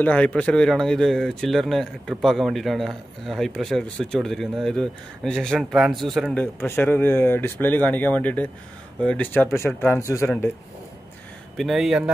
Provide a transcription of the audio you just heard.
High pressure വരികയാണെങ്കിൽ ഇത് ചില്ലറിനെ ട്രിപ്പാക്കാൻ വേണ്ടിയിട്ടാണ് high pressure switch കൊടുത്തിരിക്കുന്നത്. ഇത് അതിനുശേഷം ട്രാൻസ്ഡ്യൂസർ ഉണ്ട്, പ്രഷർ ഡിസ്പ്ലേയിൽ കാണിക്കാൻ വേണ്ടിയിട്ട് discharge pressure transducer ഉണ്ട്. പിന്നെ ഈ